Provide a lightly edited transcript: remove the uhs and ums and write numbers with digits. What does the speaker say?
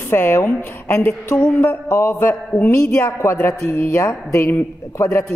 Nymphaeum and the tomb of Ummidia Quadratilia, the